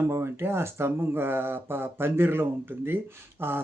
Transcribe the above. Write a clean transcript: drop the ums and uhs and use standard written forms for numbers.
అంటే ఆ స్తంభం పందిరిలో ఉంటుంది. ఆ.